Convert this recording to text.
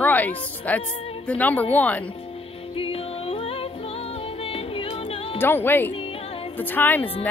Christ. That's the number one. Don't wait. The time is now.